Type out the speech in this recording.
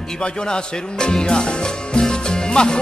Iba yo a nacer un día más.